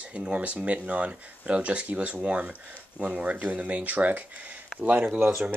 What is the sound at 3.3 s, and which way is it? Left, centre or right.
Speech, right.